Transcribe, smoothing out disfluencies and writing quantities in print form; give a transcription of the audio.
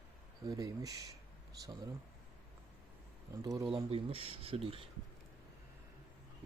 Öyleymiş sanırım. Yani doğru olan buymuş. Şu değil.